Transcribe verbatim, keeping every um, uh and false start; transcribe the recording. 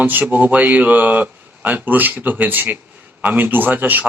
মঞ্চে বহুবারই আমি পুরস্কৃত হয়েছি। আমি দু হাজার।